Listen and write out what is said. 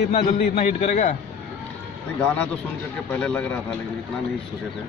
इतना जल्दी इतना हिट करेगा? नहीं, गाना तो सुन करके पहले लग रहा था, लेकिन इतना नहीं सोचे थे।